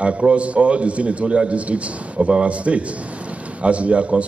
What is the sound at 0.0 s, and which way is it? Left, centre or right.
A man's voice, right.